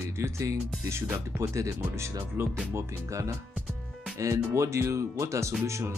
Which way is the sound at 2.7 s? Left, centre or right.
Right.